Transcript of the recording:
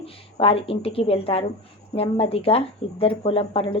వారి ఇంటికి వెళ్తారు. నెమ్మదిగా ఇద్దరు పొలం పనులు.